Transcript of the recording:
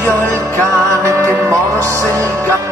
Il cane che morse il gatto.